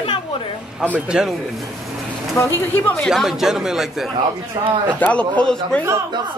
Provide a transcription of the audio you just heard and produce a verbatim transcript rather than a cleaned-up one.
My water. I'm a gentleman. Bro, he, he bought me a See, I'm a gentleman like that. I'll be trying. A dollar Polar Spring?